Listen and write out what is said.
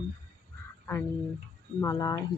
आणि मला.